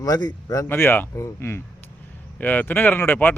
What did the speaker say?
மதி. மதியா? ம். தினகரனுடைய பாட்டு.